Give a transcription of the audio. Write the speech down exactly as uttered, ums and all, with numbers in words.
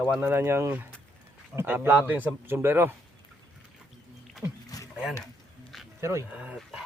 Gawa na na niyang ah, plato yung som- sombrero. Ayan. Siroy.